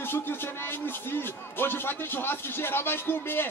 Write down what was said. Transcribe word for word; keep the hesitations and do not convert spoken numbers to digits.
Isso que você não é M C. Hoje vai ter churrasco, geral vai comer.